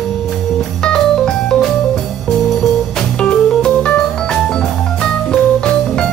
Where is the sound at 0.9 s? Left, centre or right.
Centre.